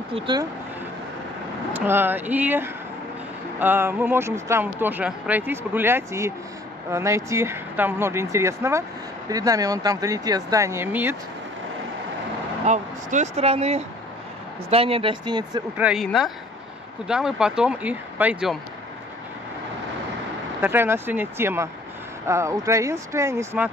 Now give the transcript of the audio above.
Путаю. И мы можем там тоже пройтись, погулять и найти там много интересного. Перед нами вон там вдалеке здание МИД. А с той стороны здание гостиницы «Украина», куда мы потом и пойдем. Такая у нас сегодня тема. Украинская, несмотря